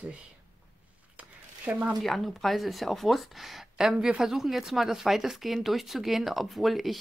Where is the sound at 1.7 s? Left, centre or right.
Right.